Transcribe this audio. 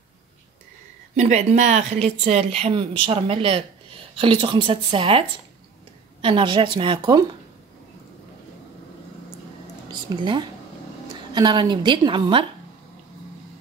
من بعد ما خليت اللحم مشرمل، خليته 5 ساعات، أنا رجعت معكم. بسم الله. أنا راني بديت نعمر.